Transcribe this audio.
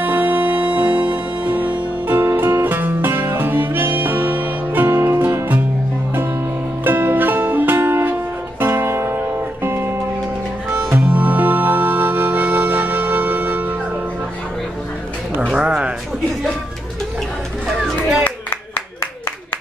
All right.